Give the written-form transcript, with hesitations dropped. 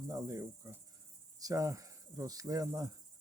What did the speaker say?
Наливка. Ця рослина.